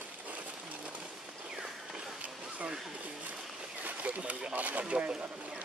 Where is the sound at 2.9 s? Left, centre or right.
Right.